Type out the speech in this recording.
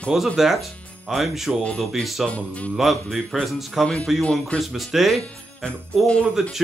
Because of that, I'm sure there'll be some lovely presents coming for you on Christmas Day, and all of the